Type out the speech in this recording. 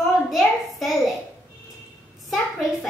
For their select sacrifice.